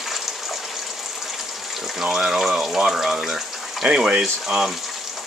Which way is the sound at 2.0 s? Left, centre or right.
Centre.